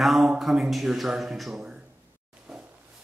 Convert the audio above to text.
Now coming to your charge controller.